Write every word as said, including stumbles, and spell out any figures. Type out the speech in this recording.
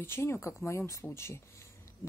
Лечению, как в моем случае.